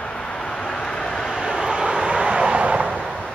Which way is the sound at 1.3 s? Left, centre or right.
Centre.